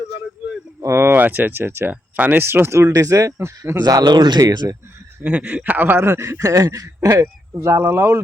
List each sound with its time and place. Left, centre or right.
0.8 s a sound: right
1.0 s speech: right
1.9 s speech: right
2.9 s speech: right
3.8 s speech: right
5.2 s speech: right
5.7 s speech: right
7.2 s speech: right